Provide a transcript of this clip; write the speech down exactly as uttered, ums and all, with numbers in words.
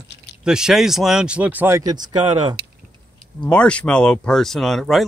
The chaise lounge looks like it's got a marshmallow person on it, right?